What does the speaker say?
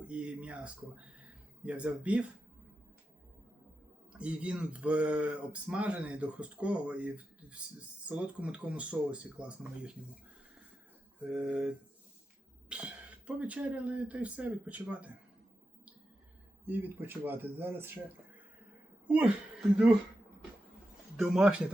І м'яско. Я взяв beef, і він обсмажений до хрусткого і в солодкому такому соусі класному їхньому. Повечеряли та й все, відпочивати. І відпочивати. Зараз ще. Ой, йду. Домашнє.